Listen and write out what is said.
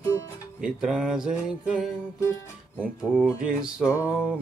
Me traz encantos, um pôr de sol.